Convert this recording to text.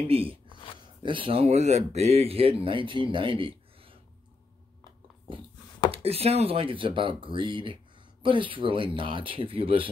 This song was a big hit in 1990. It sounds like it's about greed, but it's really not if you listen.